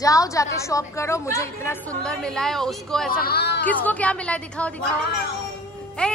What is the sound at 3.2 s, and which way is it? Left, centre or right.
Speech, left.